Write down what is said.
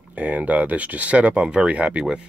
And this just setup I'm very happy with.